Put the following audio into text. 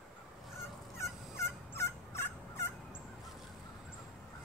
(no speech)